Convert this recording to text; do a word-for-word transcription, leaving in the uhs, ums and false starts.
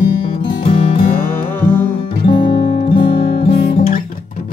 La.